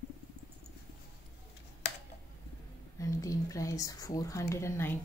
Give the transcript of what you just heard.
And దీని price 490.